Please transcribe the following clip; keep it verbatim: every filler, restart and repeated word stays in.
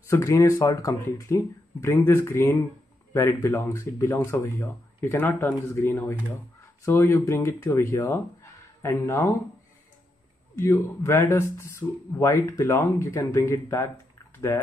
So green is solved completely. Bring this green where it belongs. It belongs over here. You cannot turn this green over here. So you bring it over here, and now you, where does this white belong? You can bring it back there.